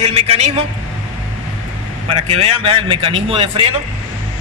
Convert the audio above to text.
El mecanismo, para que vean, el mecanismo de freno.